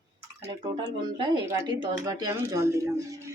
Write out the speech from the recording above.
তাহলে টোটাল বন্ধুরা এই বাটি 10 বাটি আমি জল দিলাম।